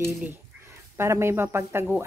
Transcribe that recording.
Para may mapagtaguan.